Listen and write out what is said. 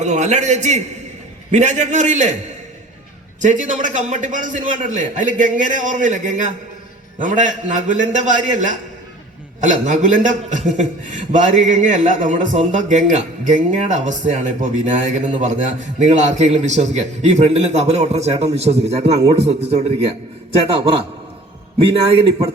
അല്ലാണ്ട് ചേച്ചി, വിനായക ചേട്ടനെ അറിയില്ലേ? ചേച്ചി നമ്മുടെ കമ്മട്ടിപ്പാടം സിനിമ കണ്ടിട്ടില്ലേ? അതിൽ ഗംഗനെ ഓർമ്മയില്ലേ? ഗംഗ നമ്മുടെ നകുലന്റെ ഭാര്യയല്ല, അല്ല നകുലന്റെ ഭാര്യ ഗംഗയല്ല, നമ്മുടെ സ്വന്തം ഗംഗ. ഗംഗയുടെ അവസ്ഥയാണ് ഇപ്പൊ വിനായകൻ എന്ന് പറഞ്ഞാൽ നിങ്ങൾ ആർക്കെങ്കിലും വിശ്വസിക്കുക? ഈ ഫ്രണ്ടിൽ തബല ഓട്ട ചേട്ടൻ വിശ്വസിക്കുക. ചേട്ടൻ അങ്ങോട്ട് ശ്രദ്ധിച്ചുകൊണ്ടിരിക്കുക. ചേട്ടാ പറ, വിനായകൻ ഇപ്പോഴത്തെ